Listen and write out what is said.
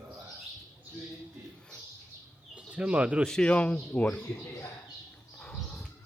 ထဲမှာသူတို့ရှေးဟောင်းဟိုတခု။